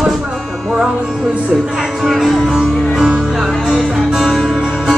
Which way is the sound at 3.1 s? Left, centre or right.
Centre.